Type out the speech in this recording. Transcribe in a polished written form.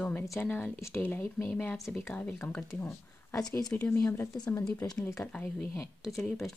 तो मेरे channel stay life में मैं आप सभी का welcome करती हूँ। आज के इस वीडियो में हम रक्त संबंधी प्रश्न लेकर आए हुए हैं। तो चलिए प्रश्न।